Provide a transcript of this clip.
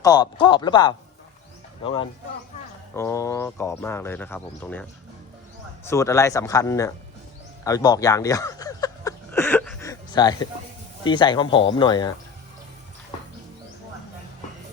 กรอบกรอบหรือเปล่า น้องอัน อ๋อกรอบมากเลยนะครับผมตรงเนี้ย สูตรอะไรสำคัญเนี่ย เอาบอกอย่างเดียว ใส่ ที่ใส่หอมๆหน่อยอะ